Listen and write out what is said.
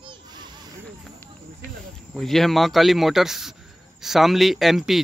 और यह है माँ काली मोटर्स शामली MP।